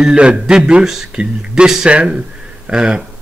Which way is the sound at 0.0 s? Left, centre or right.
Centre.